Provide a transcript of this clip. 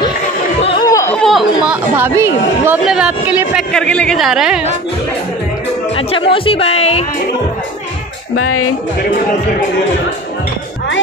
वो भाभी वो अपने रात के लिए पैक करके लेके जा रहा है। अच्छा मौसी बाय बाय।